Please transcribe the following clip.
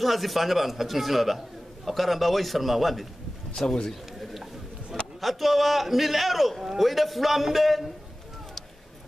Hazifanya pvanu, hatsu mzima ba. Akaramba wa isarma wambi. Sabuzi. Hatowa 1000 euros, waide fulambe.